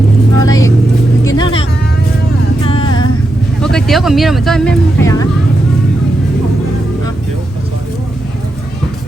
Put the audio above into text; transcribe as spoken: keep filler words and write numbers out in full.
เอาอะไรอีกกินเท่านั้น ค่ะ โอ้ก๋วยเตี๋ยวก็มีแล้วเหมือนจ้อยแม่ขยะ